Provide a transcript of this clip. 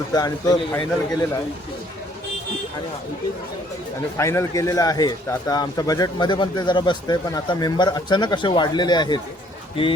आणि तो फायनल केलेला आहे आणि फायनल केलेला आहे. तर आता आमच्या बजेटमध्ये पण ते जरा बसतंय, पण आता मेंबर अचानक असे वाढलेले आहेत की.